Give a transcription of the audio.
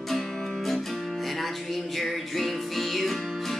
Then I dreamed your dream for you.